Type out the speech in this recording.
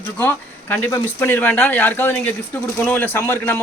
இருக்கோம். கண்டிப்பாக மிஸ் பண்ணிட வேண்டாம். யாருக்காவது நீங்கள் gift கொடுக்கணும், இல்லை சம்மருக்கு நம்ம.